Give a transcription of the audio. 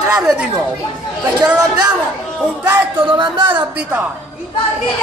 Entrare di nuovo, perché non abbiamo un tetto dove andare a abitare.